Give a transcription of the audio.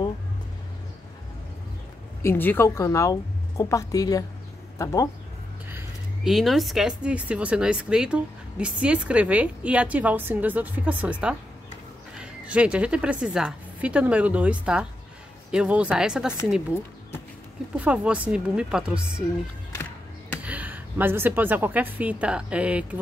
Indica o canal, compartilha, tá bom? E não esquece de, se você não é inscrito, de se inscrever e ativar o sino das notificações, tá? Gente, a gente vai precisar fita número 2, tá? Eu vou usar essa da Sinibul, que por favor a Sinibul me patrocine. Mas você pode usar qualquer fita que